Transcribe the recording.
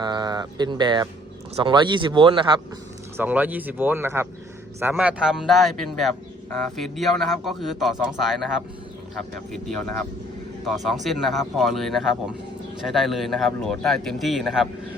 เป็นแบบ 220 โวลต์นะครับ 220 โวลต์นะครับ สามารถทำได้เป็นแบบเฟสเดียวนะครับ ก็คือต่อ 2 สายนะครับครับแบบเฟสเดียวนะครับ ต่อ 2 เส้นนะครับ พอเลยนะครับผมใช้ได้เลยนะครับ โหลดได้เต็มที่นะครับ